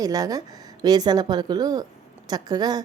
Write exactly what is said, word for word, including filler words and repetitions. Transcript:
ఇలాగా వేరుశనగ పలుకులు చక్కగా.